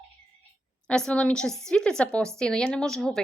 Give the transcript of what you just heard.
Ось воно мені щось світиться постійно, я не можу його.